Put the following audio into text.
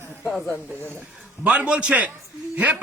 বর বলছে, হে।